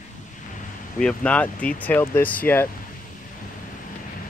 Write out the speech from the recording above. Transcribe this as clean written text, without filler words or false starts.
We have not detailed this yet.